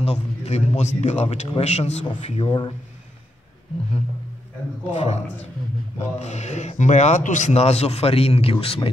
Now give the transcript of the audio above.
Of the most beloved questions of your friends. Meatus nasopharyngeus, my